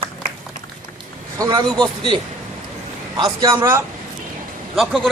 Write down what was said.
সংগ্রামী উপস্থিতি, আজকে আমরা লক্ষ্য করে।